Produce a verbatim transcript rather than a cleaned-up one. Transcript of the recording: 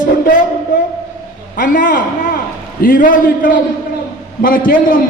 చేసుకుంటూ అన్నా, ఈరోజు ఇక్కడ మన కేంద్రం.